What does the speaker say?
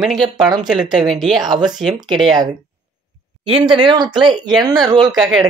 நீங்கள் பணம் செலுத்த வேண்டிய அவசியம் கிடையாது. இந்த நிறுவனத்தில் என்ன ரோலுக்காக